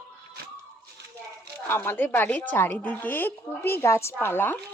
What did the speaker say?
আমাদের বাড়ির চারিদিকে খুবই গাছপালা।